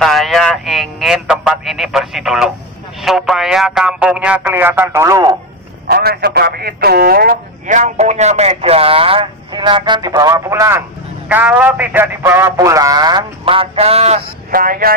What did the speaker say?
Saya ingin tempat ini bersih dulu, supaya kampungnya kelihatan dulu. Oleh sebab itu, yang punya meja silakan dibawa pulang. Kalau tidak dibawa pulang, maka saya